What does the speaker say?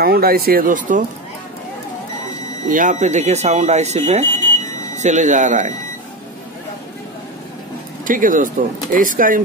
Sound IC है दोस्तों, यहाँ पे देखिए साउंड आईसी में चले जा रहा है। ठीक है दोस्तों, इसका।